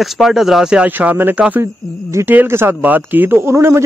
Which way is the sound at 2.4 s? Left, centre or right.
Right.